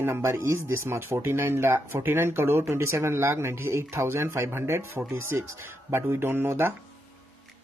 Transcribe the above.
Number is this much, 49 crore 27 lakh 98,546, but we don't know the